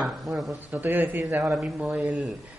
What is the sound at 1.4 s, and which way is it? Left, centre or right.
Speech, centre.